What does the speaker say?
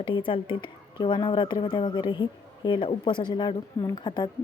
चालतील किंवा नवरात्रीमध्ये वगैरेही हे उपवासाचे लाडू म्हणून खातात.